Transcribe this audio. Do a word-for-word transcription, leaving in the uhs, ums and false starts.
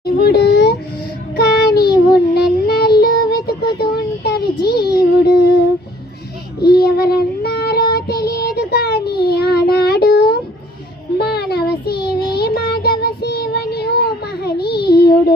దేవుడు కానీ ఉన్నన్నాళ్ళు వెతుకుతూ ఉంటారు జీవుడు. ఎవరన్నారో తెలియదు కానీ ఆనాడు మానవ సేవే మాధవ సేవని ఓ మహనీయుడు.